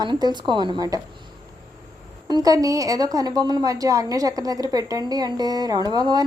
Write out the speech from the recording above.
మనం తెలుసుకోమన్నమాట. అందుకని ఏదో కనుబొమ్మల మధ్య ఆజ్ఞాచక్రం దగ్గర పెట్టండి అంటే రమణ భగవాన్.